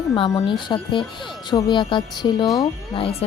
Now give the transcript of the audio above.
মামনির সাথে ছবি আঁকাচ্ছিল। নাইস।